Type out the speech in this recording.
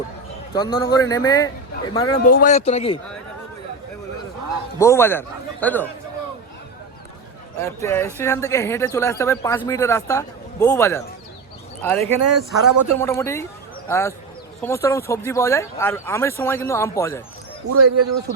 চন্দননগরে নেমে এই মার্কেটে বউ বাজার তো নাকি? বউ বাজার, তাই তো? স্টেশন থেকে হেঁটে চলে আসতে হবে, 5 মিনিটের রাস্তা বউ বাজার। আর এখানে সারা বছর মোটামুটি সমস্ত রকম সবজি পাওয়া যায়, আর আমের সময় কিন্তু আম পাওয়া যায়। পুরো এরিয়া জুড়ে শুধু।